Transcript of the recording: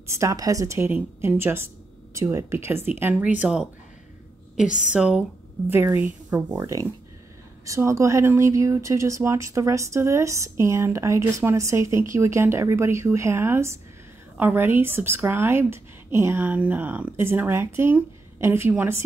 Stop hesitating and just do it, because the end result is so very rewarding. So I'll go ahead and leave you to just watch the rest of this. And I just want to say thank you again to everybody who has already subscribed and is interacting. And if you want to see